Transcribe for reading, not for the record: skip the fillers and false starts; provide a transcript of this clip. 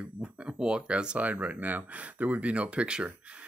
Walk outside right now, there would be no picture.